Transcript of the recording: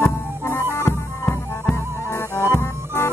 (no speech)